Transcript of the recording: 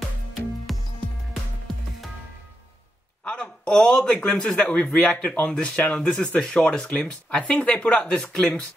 Out of all the glimpses that we've reacted on this channel, this is the shortest glimpse. I think they put out this glimpse.